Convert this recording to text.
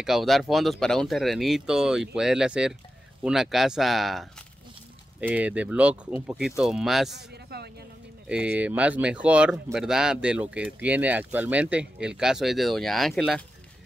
Recaudar fondos para un terrenito y poderle hacer una casa de block un poquito más mejor, ¿verdad? De lo que tiene actualmente. El caso es de doña Ángela.